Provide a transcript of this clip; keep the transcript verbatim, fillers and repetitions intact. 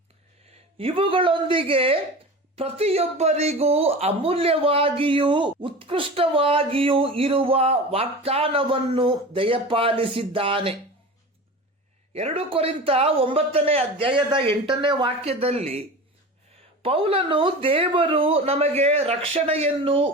ಇವುಗಳೊಂದಿಗೆ ಪ್ರತಿಯೊಬ್ಬರಿಗೂ ಅಮೂಲ್ಯವಾಗಿಯೂ ಉತ್ಕೃಷ್ಟವಾಗಿಯೂ ಇರುವ ವಾಗ್ದಾನವನ್ನು ದಯಪಾಲಿಸಿದ್ದಾನೆ. ಎರಡು ಕೊರಿಂಥ ಒಂಬತ್ತನೇ ಅಧ್ಯಾಯದ ಎಂಟನೇ ವಾಕ್ಯದಲ್ಲಿ ಪೌಲನು ದೇವರು ನಮಗೆ ರಕ್ಷಣೆಯನ್ನು.